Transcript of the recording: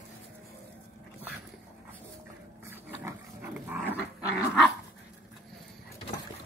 (no speech)